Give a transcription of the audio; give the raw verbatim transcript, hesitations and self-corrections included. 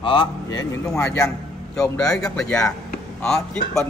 Đó, vẽ những cái hoa văn chôn đế rất là già. Đó, chiếc bên.